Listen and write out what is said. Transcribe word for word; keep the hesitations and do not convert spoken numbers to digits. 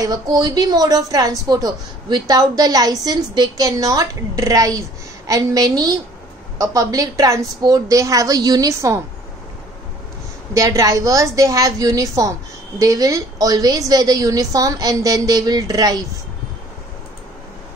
कोई भी mode of transport हो, without the license they can not drive. And many public transport, they have a uniform. Their drivers, they have uniform. They will always wear the uniform and then they will drive.